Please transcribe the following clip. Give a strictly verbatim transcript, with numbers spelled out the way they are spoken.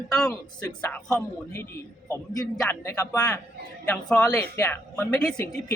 ต้องศึกษาข้อมูลให้ดี ผมยืนยันนะครับว่าอย่าง Forex เนี่ยมันไม่ได้สิ่งที่ผิด